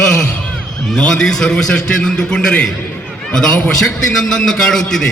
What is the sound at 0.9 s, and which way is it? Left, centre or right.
A man's voice, centre.